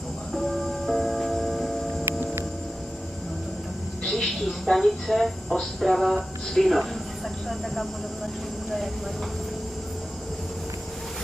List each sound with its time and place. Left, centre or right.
0.3 s music: centre
2.0 s music: right
4.0 s speech: centre